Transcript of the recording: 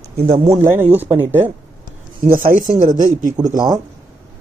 இந்த 3 லைனை யூஸ் பண்ணிவிட்டு இங்கே சைஸுங்கிறது இப்படி கொடுக்கலாம்.